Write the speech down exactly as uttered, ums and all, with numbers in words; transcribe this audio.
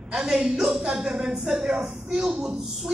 And they looked at them and said they are filled with sweet.